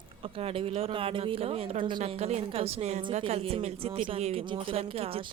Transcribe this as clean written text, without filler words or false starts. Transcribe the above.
ఒక అడవిలో రెండు నక్కలు ఎంతో స్నేహంగా కలిసిమెలిసి తిరిగేవి. మోసానికి.